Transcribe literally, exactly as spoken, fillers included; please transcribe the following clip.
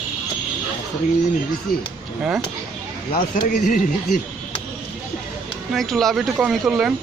লাভ ছাড়া কি জিনিস বেশি? হ্যাঁ, লাভ ছাড়া কি জিনিস বেশি? না, একটু লাভ একটু কমই করলেন।